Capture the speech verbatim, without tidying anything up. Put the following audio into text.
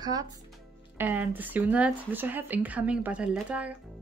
Cards. And this unit, which I have incoming, but I let her.